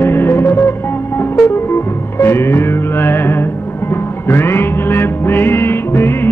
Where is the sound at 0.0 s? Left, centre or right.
Left.